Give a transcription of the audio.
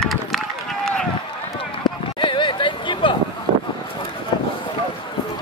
Hey, timekeeper.